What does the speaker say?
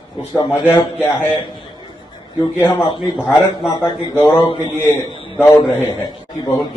उसका मजहब क्या है, क्योंकि हम अपनी भारत माता के गौरव के लिए दौड़ रहे हैं कि बहुत।